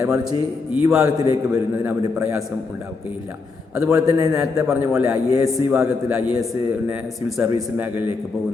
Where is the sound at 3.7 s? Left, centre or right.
Centre.